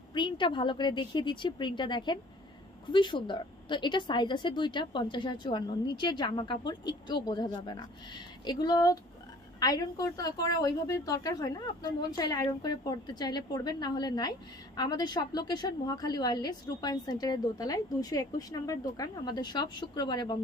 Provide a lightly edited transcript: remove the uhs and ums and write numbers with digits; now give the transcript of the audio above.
প্রিন্টটা ভালো করে দেখিয়ে দিচ্ছি, প্রিন্টটা দেখেন খুবই সুন্দর। তো এটা সাইজ আছে দুইটা, 50 আর 54। নিচের জামা কাপড় একটুও বোঝা যাবে না। এগুলো আয়রন করা ওইভাবে দরকার হয় না, আপনার মন চাইলে আয়রন করে পড়তে চাইলে পড়বেন, না হলে নাই। আমাদের সব লোকেশন মহাখালী ওয়্যারলেস, রূপায়ণ সেন্টারের দোতলায়, 221 নাম্বার দোকান। আমাদের সব শুক্রবারে বন্ধ।